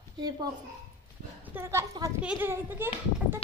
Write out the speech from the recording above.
রে বাবা। তো গাইস, আজকে এই থেকে।